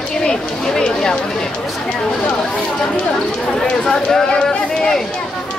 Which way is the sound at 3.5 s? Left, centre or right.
Centre.